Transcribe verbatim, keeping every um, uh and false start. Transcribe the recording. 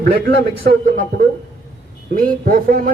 బ్లడ్లో మిక్స్ అవుతున్నప్పుడు మీ పర్ఫార్మెన్స్.